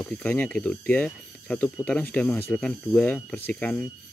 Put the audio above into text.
Logikanya gitu, dia satu putaran sudah menghasilkan dua percikan.